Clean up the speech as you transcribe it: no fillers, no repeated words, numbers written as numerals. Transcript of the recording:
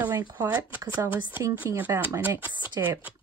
I went quiet because I was thinking about my next step.